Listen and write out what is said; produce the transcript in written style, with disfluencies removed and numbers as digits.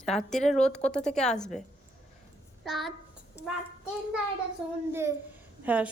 রাত্রিরে রোদ কোথা থেকে আসবে? রাত্রে না, এটা সন্ধে। হ্যাঁ।